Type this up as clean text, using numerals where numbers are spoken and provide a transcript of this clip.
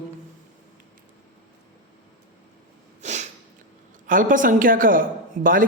అల్పసంఖ్యాక బాలిక.